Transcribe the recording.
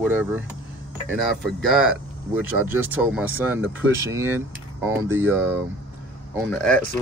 Whatever. And I forgot, which I just told my son to push in on the axle.